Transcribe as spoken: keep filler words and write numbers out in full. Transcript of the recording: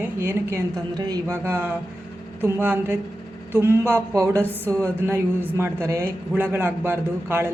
ಏನಕ್ಕೆ ಅಂತಂದರೆ ಇವಾಗ ತುಂಬ ಅಂದರೆ ತುಂಬ ಪೌಡರ್ಸು ಅದನ್ನು ಯೂಸ್ ಮಾಡ್ತಾರೆ, ಹುಳಗಳಾಗಬಾರ್ದು ಕಾಳಲ್ಲಿ.